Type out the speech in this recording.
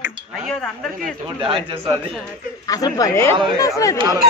అయ్యో, అది అందరికీ. డాన్స్ చేస్తుంది. అసలు భలే ఉంది అసలు అది.